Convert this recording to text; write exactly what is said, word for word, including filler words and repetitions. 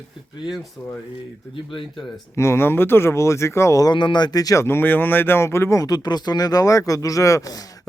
Підприємства, і тоді буде інтересно. Ну, нам би теж було цікаво, головне знайти час. Ну, ми його знайдемо по-любому. Тут просто недалеко, дуже.